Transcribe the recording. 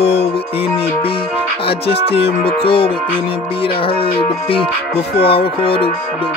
With any beat. I just didn't record with any beat. I heard the beat before I recorded.